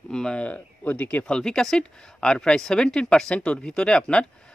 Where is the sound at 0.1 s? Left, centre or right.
Centre.